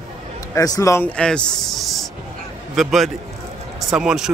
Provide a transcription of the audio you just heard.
As long as the bird, someone shoots.